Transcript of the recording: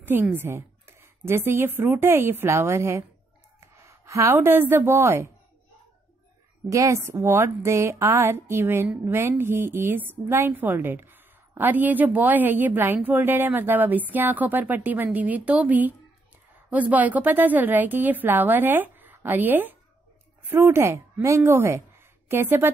Things हैं। जैसे ये फ्रूट है, ये फ्लावर है। How does the boy guess what they are even when he is blindfolded? और ये जो बॉय है ये ब्लाइंड फोल्डेड है, मतलब अब इसके आंखों पर पट्टी बंधी हुई, तो भी उस बॉय को पता चल रहा है कि ये फ्लावर है और ये फ्रूट है, मैंगो है। कैसे पता?